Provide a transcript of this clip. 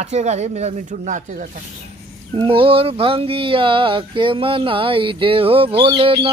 नाचेगा रे मेरा मिठू नाचेगा था। मोर भंगिया के मनाई दे हो भोलेनाथ।